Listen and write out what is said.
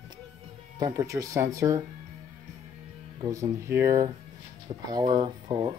Temperature sensor goes in here. The power for